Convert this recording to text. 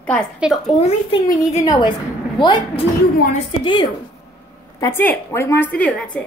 Guys, the only thing we need to know is, what do you want us to do? That's it. What do you want us to do? That's it.